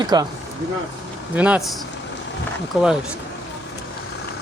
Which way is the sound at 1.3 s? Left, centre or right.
Centre.